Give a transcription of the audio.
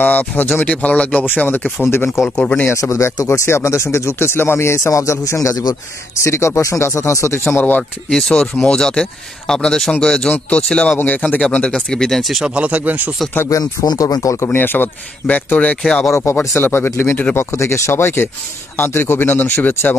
জমিটি ভালো লাগলে অবশ্যই আমাদেরকে ফোন দিবেন, কল করবেন, এই আশাবাদ ব্যক্ত করছি। আপনাদের সঙ্গে যুক্ত ছিলাম আমি ইসলাম আফজাল হোসেন, গাজীপুর সিটি কর্পোরেশন, গাছা থানা 36 নম্বর ওয়ার্ড, ইসোর মৌজাতে আপনাদের সঙ্গে যুক্ত ছিলাম এবং এখান থেকে আপনাদের কাছ থেকে বিদায় নিচ্ছি। সব ভালো থাকবেন, সুস্থ থাকবেন, ফোন করবেন, কল করবেন, এই আশাবাদ ব্যক্ত রেখে আবারও property seller private লিমিটেডের পক্ষ থেকে সবাইকে আন্তরিক অভিনন্দন, শুভেচ্ছা। এবং